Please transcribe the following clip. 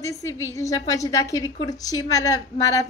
Desse vídeo já pode dar aquele curtir maravilhoso.